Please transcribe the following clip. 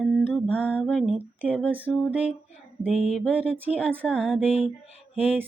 बंधुभाव नित्य वसू दे, देवरची असा दे. हे.